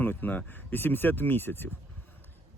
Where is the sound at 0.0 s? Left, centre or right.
Left.